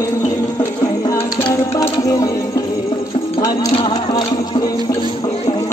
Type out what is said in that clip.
मिलके कहना गरबा खेलेंगे, हमारी महाकाली से मिलके।